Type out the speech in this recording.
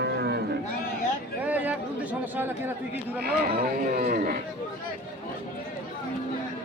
এই এক সমস্যা হলে কেন তুই কি দূরালো?